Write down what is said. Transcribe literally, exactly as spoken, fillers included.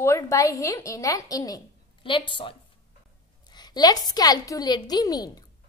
Scored by him in an inning. Let's solve. Let's calculate the mean.